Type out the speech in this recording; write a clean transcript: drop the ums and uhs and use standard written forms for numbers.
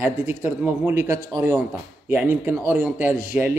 هاد détecteur de mouvement اللي كت orienta، يعني يمكن orienter ها للجهة اللي.